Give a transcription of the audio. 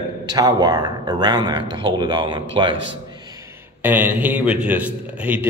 Tie wire around that to hold it all in place. And he